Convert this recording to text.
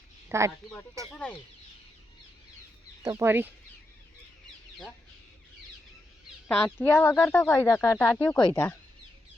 ટાટી બાટી કશું નહીં. તો ફરી ટાટિયા વગર તો કઈ દા, ટાટિયું કઈ દા.